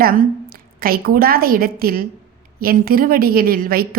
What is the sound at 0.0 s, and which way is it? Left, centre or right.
A woman's voice, right.